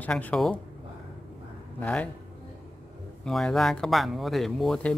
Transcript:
Sang số. Đấy. Ngoài ra các bạn có thể mua thêm.